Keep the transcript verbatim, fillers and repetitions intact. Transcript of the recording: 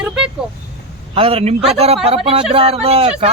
ಇರ್ಬೇಕು. ಹಾಗಾದ್ರೆ ನಿಮ್ಮ ಪ್ರಕಾರ ಪರಪ್ಪನ ಅಗ್ರಹಾರದ.